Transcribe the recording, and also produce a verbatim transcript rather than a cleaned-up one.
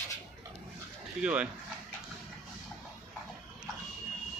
ठीक है भाई।